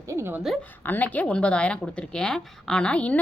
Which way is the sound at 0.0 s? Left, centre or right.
Right.